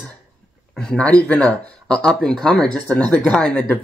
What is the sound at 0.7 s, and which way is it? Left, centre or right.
Speech, centre.